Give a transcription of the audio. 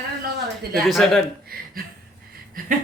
രതീഷേട്ടൻ.